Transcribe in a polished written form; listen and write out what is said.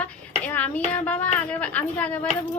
আমি আর বাবা আগে, আমি তো আগেবারে।